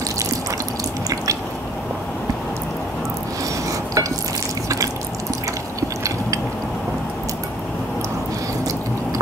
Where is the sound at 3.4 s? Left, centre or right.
Right.